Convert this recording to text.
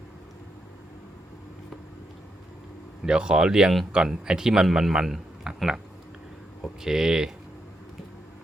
เดี๋ยวขอเรียงก่อนไอ้ที่มันหนักๆโอเค